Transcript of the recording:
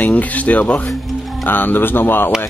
Steelbook, and there was no artwork.